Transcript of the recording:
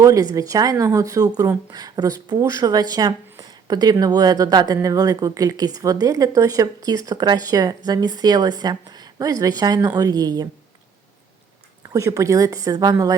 Солі, звичайного цукру, розпушувача. Потрібно буде додати невелику кількість води для того, щоб тісто краще замісилося. Ну і, звичайно, олії. Хочу поділитися з вами.